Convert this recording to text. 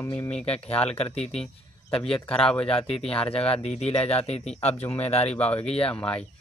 Mummy का ख्याल करती थी, तबीयत ख़राब हो जाती थी, हर जगह दीदी ले जाती थी। अब जिम्मेदारी हो गई है हमारी।